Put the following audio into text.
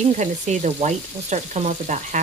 You can kind of see the white will start to come up about half.